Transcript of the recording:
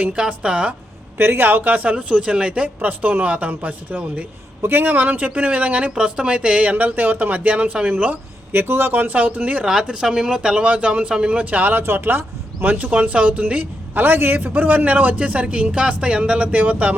ఇంకాస్త పెరిగే అవకాశాలు, సూచనలు అయితే ప్రస్తుతం ఉన్న వాతావరణ పరిస్థితిలో ఉంది. ముఖ్యంగా మనం చెప్పిన విధంగానే ప్రస్తుతం అయితే ఎండల తీవ్రత మధ్యాహ్నం సమయంలో ఎక్కువగా కొనసాగుతుంది. రాత్రి సమయంలో, తెల్లవారుజామున సమయంలో చాలా చోట్ల మంచు కొనసాగుతుంది. అలాగే ఫిబ్రవరి నెల వచ్చేసరికి ఇంకాస్త ఎండల తీవ్రత.